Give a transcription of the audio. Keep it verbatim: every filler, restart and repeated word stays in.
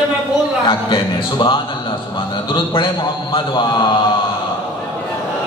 मैं बोल रहा क्या कहने, सुभान अल्लाह सुभान अल्लाह। दुरूद पढ़े मोहम्मद वाह।